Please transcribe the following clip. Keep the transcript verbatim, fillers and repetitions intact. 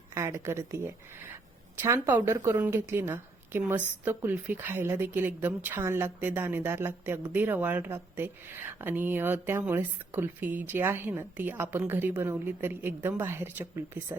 Add करते. छान powder करून घेतली ना की मस्त कुल्फी खायला देखील एकदम छान लागते, दाणेदार लागते, अगदी रवाळ लागते. आणि त्यामुळेच कुल्फी जी आहे ना ती आपण घरी बनवली तरी एकदम बाहेरच्या कुल्फीसारखी.